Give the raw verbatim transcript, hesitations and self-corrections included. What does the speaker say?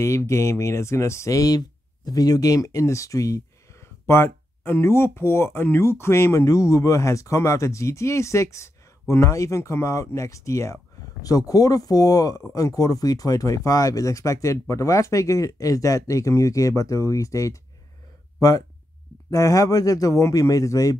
Save gaming. It's gonna save the video game industry. But a new report, a new claim, a new rumor has come out that G T A six will not even come out next year. So quarter four and quarter three twenty twenty-five is expected, but the last thing is that they communicate about the release date. But that happens if there won't be made this way.